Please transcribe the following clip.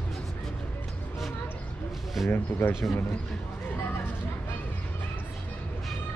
Ayan po guys yung ano.